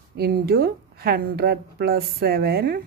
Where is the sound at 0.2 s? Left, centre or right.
Right.